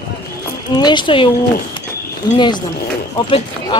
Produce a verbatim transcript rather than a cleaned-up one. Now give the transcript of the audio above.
Nešto je u, ne znam, opet.